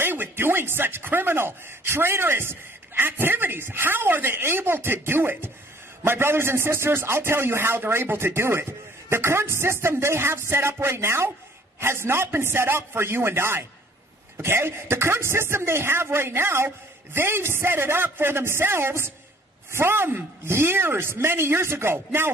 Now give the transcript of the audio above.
With doing such criminal, traitorous activities? How are they able to do it? My brothers and sisters, I'll tell you how they're able to do it. The current system they have set up right now has not been set up for you and I. Okay? The current system they have right now, they've set it up for themselves from years, many years ago. Now,